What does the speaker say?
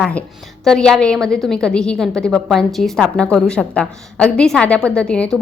आहे. तर या वेळेमध्ये तुम्ही कधीही गणपती बाप्पांची स्थापना करू शकता. अगदी साध्या पद्धतीने.